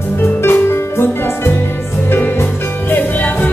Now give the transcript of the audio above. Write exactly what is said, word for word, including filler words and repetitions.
Cuántas veces he clamado.